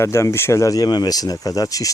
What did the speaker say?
Yerden bir şeyler yememesine kadar, çiş.